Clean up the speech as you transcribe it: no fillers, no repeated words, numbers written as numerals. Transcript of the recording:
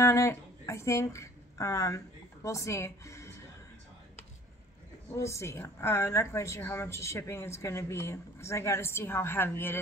On it, I think. We'll see. We'll see. Not quite sure how much the shipping is going to be because I got to see how heavy it